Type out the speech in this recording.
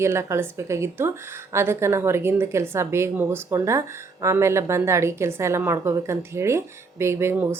ಎಲ್ಲ ಕಳಿಸ್ಬೇಕಾಗಿತ್ತು. ಅದಕ್ಕೆ ನಾ ಹೊರಗಿಂದ ಕೆಲಸ ಬೇಗ ಮುಗಿಸ್ಕೊಂಡು ಆಮೇಲೆ ಬಂದು ಅಡುಗೆ ಕೆಲಸ ಎಲ್ಲ ಮಾಡ್ಕೋಬೇಕಂತ ಹೇಳಿ ಬೇಗ ಬೇಗ.